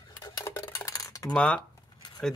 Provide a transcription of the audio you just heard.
Ma.